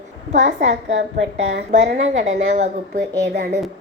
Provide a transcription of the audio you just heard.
പാസാക്കപ്പെട്ട ഭരണഘടനാ വകുപ്പ് ഏതാണ്?